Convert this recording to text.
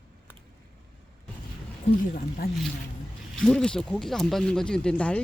고기가 안 받는 거야. 모르겠어. 고기가 안 받는 건지. 근데.